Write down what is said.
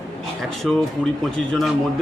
120-25 জনের মধ্যে।